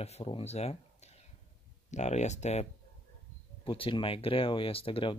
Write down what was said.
Frunze, dar este puțin mai greu, este greu.